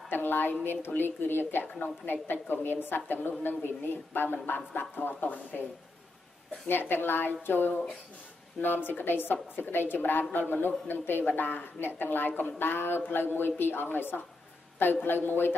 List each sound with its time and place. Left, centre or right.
0.1 s a woman's voice: left
6.7 s a woman's voice: left